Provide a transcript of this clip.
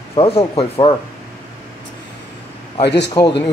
So I was out quite far. I just called an